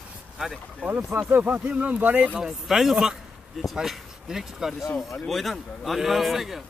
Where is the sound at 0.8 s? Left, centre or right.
Right.